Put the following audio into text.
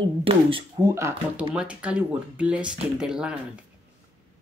Those who are automatically what blessed in the land.